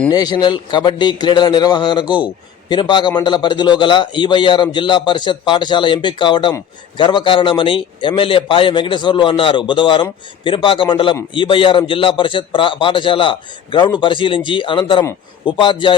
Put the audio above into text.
National kabaddi క్రీడల నిర్వహణకు పినపాక మండల పరిధిలో గల ఈబయ్యారం జిల్లా పరిషత్ పాఠశాల ఎంపిక కావడం గర్వకారణమని ఎమ్మెల్యే పాయం వెంకటేశ్వర్లు అన్నారు. బుధవారం పినపాక మండలం ఈబయ్యారం జిల్లా పరిషత్ పాఠశాల గ్రౌండ్ను పరిశీలించి అనంతరం ఉపాధ్యాయులు.